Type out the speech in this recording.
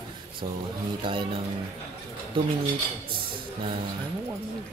So, hingi tayo ng 2 minutes na.